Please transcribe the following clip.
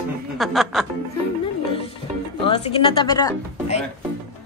お、sige na, 食べる。はい。